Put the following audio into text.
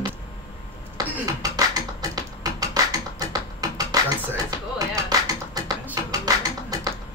That's sick. That's cool, yeah.